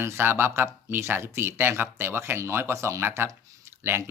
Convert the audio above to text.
ซาบับครับมี 34 แต้มครับแต่ว่าแข่งน้อยกว่า 2 นัดครับแรง